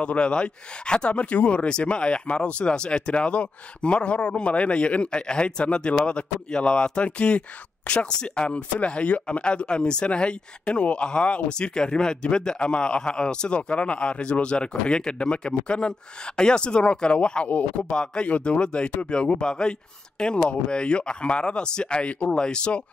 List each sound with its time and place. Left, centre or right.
0.0 s speech: left